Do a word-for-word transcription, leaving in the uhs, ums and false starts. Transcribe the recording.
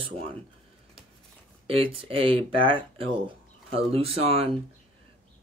One. It's a bat oh Haluson.